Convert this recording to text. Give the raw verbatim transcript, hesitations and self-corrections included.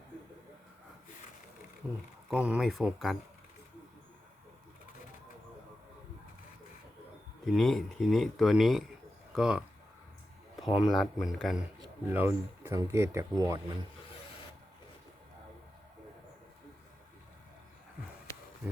กล้องไม่โฟกัส ทีนี้ทีนี้ตัวนี้ก็ พร้อมรัดเหมือนกัน เราสังเกตจากวอร์ดมัน